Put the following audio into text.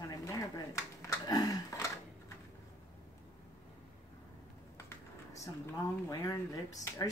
When I'm there, but some long wearing lips. Are you